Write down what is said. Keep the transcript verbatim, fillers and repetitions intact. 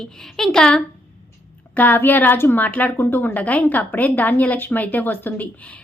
ఇంకా కావ్యరాజు మాట్లాడుకుంటూ ఉండగా ఇంకా అప్పుడే ధాన్యలక్ష్మి అయితే వస్తుంది.